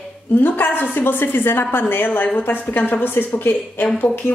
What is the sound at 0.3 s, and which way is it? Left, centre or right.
A woman's voice, left.